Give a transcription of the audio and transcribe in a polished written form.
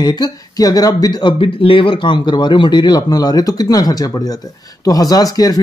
एक कि अगर आप विद लेबर काम करवा रहे हो, मटेरियल अपना ला रहे हो, तो कितना खर्चा पड़ जाता है। तो 1000 स्क्वायर फीट।